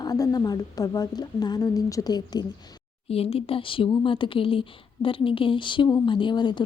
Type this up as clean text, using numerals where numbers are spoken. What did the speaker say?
ಅದನ್ನು ಮಾಡು, ಪರವಾಗಿಲ್ಲ, ನಾನು ನಿನ್ನ ಜೊತೆ ಇರ್ತೀನಿ ಎಂದಿದ್ದ ಶಿವು ಮಾತು ಕೇಳಿ ಧರಣಿಗೆ ಶಿವು ಮನೆಯವರೆದುರು.